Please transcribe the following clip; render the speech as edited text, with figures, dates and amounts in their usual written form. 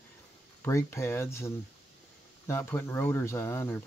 brake pads and not putting rotors on or